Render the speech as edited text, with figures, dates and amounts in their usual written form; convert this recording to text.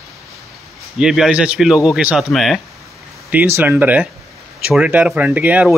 ये 42 HP लोगों के साथ में है, 3 सिलेंडर है, छोटे टायर फ्रंट के हैं और वो।